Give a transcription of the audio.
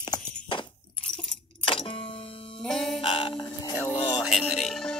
Ah, hello, Henry.